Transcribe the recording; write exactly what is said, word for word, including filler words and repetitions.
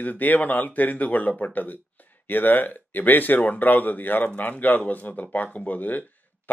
இது தேவனால் தெரிந்து கொள்ளப்பட்டது. இதை எபேசியர் ஒன்றாவது அதிகாரம் நான்காவது வசனத்தில் பார்க்கும்போது.